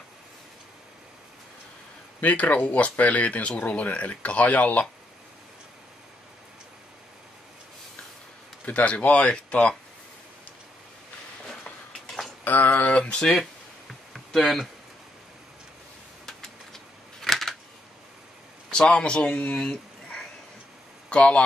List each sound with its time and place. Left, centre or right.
2.1 s speech: left
8.6 s speech: left
12.4 s a sound: left
13.0 s speech: centre
14.1 s speech: centre
16.3 s typewriter: centre
18.7 s speech: centre